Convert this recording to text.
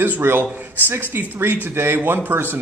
Israel. 63 today, one person.